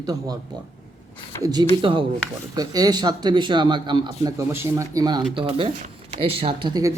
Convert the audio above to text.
হওয়ার পর, জীবিত হওয়ার উপর। তো এই সাতটা বিষয় আপনাকে অবশ্যই ইমান আনতে হবে। এই সাতটা থেকে।